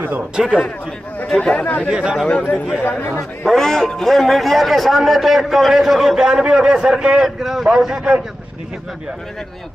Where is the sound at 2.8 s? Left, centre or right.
Left.